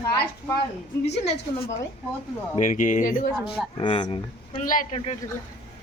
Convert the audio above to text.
Machine తెచ్చుకుందాం బాబాయ్. దేనికి? ఆ.